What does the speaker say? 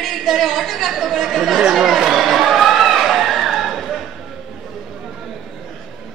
ಇದ್ದಾರೆ ಆಟೋಗ್ರಾಫ್ ತಗೊಳಕ್ಕೆ.